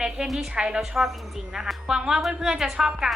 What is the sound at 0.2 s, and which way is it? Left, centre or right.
A woman's voice, centre.